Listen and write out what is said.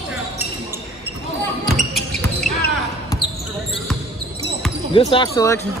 Good sock selection.